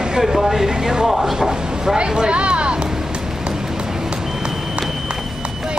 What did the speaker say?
Good, buddy. You didn't get lost. Congratulations. Great job.